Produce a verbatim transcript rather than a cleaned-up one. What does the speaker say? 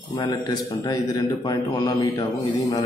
மேலே ட்ரேஸ் பண்ணுறேன். இது ரெண்டு பாயிண்ட்டும் ஒன்றா மீட் ஆகும். இதையும் மேலே.